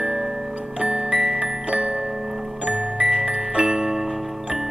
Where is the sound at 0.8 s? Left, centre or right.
Right.